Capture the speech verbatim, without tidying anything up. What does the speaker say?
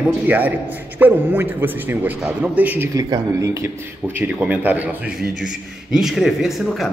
Imobiliária. Espero muito que vocês tenham gostado. Não deixem de clicar no link, curtir e comentar os nossos vídeos e inscrever-se no canal.